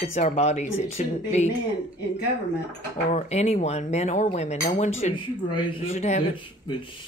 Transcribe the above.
It's our bodies. It shouldn't be men in government. Or anyone, men or women. No one should raise should have it. It's.